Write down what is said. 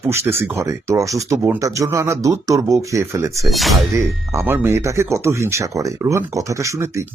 পুষতেছি ঘরে, তোর অসুস্থ বোনটার জন্য আনা দুধ তোর বউ খেয়ে ফেলেছে। হায় রে, আমার মেয়েটাকে কত হিংসা করে। রোহান কথাটা শুনে তীক্ষ্ণ।